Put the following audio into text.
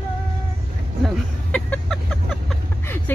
Ng